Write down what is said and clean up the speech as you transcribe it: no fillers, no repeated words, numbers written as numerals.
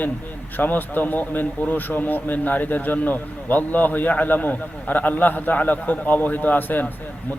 সমস্ত মুমিন পুরুষ ও মুমিন নারীদের জন্য। ওয়াল্লাহু ইয়ালামু, আর আল্লাহ তাআলা খুব অবহিত আছেন।